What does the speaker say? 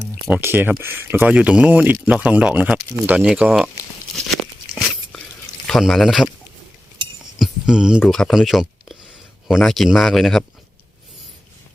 โอเคครับ แล้วก็อยู่ตรงนู้นอีกดอกสองดอกนะครับ ตอนนี้ก็ ถอนมาแล้วนะครับ ดูครับท่านผู้ชม โหน่ากินมากเลยนะครับ